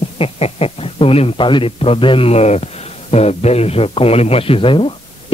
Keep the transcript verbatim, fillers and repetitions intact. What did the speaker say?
Vous venez me parler des problèmes euh, euh, belges, congolais, moi je suis zaïrois.